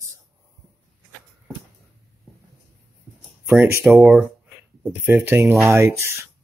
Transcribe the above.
French door with the 15 lights.